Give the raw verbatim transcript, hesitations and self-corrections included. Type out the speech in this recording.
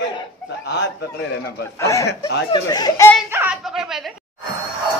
हाथ पकड़े रहना बस। हाँ चलो चलो। ए, इनका हाथ पकड़ो पहले।